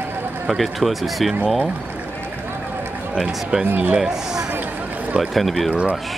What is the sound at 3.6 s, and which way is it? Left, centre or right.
Speech, right.